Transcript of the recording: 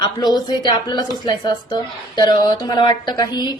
आपलं ओझं आहे ते आपल्यालाच उचलायचं असतं. तर तुम्हाला वाटतं काही.